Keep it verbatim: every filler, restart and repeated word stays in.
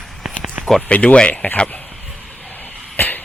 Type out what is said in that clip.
กดไปด้วยนะครับ